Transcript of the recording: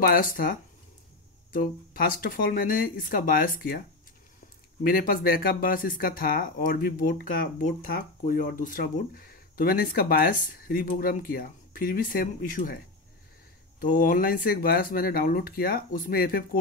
BIOS था, तो first of all मैंने इसका बायस किया। मेरे पास बैकअप बायस इसका था और भी बोर्ड था कोई और दूसरा बोर्ड, तो मैंने इसका बायस रिप्रोग्राम किया, फिर भी सेम इशू है। तो ऑनलाइन से एक बायस मैंने डाउनलोड किया, उसमें FF code.